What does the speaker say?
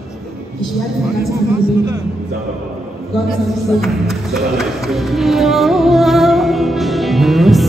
Ich werde für die ganze Familie beten. Gott sei Segen.